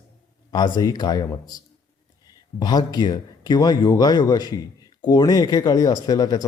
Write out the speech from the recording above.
आजही कायमच. भाग्य किंवा योगायोगाशी कोणे एकेकाळी असलेला त्याचा.